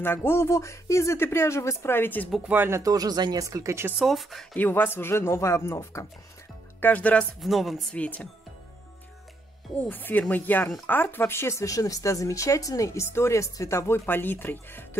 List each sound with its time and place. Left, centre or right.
0.0 s speech: left
2.8 s speech: right
3.4 s speech: right
4.0 s speech: centre
4.6 s speech: left
6.8 s speech: left
7.3 s speech: centre
7.9 s speech: centre
9.8 s speech: left